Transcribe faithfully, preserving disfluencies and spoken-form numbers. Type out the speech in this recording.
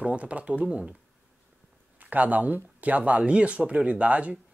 Pronta para todo mundo. Cada um que avalia sua prioridade.